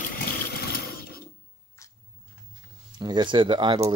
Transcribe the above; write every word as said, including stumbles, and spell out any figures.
Like I said, the idle